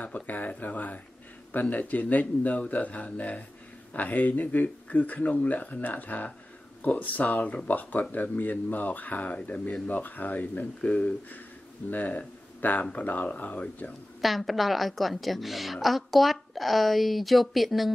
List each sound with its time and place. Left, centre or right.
0.0 s speech: left
14.2 s a woman's voice: centre